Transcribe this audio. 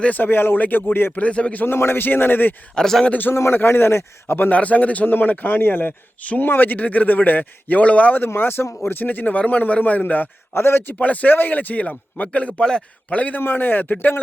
பிரதேச சபையால் உழைக்கக்கூடிய பிரதேச சபைக்கு சொந்தமான விஷயம் தானே இது, அரசாங்கத்துக்கு சொந்தமான காணி தானே. அப்போ அந்த அரசாங்கத்துக்கு சொந்தமான காணியால் சும்மா வச்சுட்டு இருக்கிறத விட எவ்வளவாவது மாதம் ஒரு சின்ன சின்ன வருமானம் வருமா இருந்தால் அதை வச்சு பல சேவைகளை செய்யலாம். மக்களுக்கு பலவிதமான திட்டங்களை.